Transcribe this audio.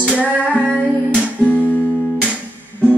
Side.